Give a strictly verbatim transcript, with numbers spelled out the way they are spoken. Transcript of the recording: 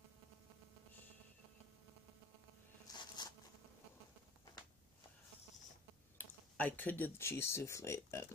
I could do the cheese souffle then.